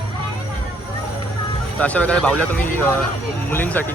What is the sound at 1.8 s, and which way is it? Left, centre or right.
Speech, centre.